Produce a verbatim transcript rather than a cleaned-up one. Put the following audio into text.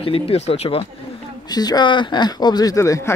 Chilipir sau ceva. Și zici, a, eh, optzeci de lei, hai.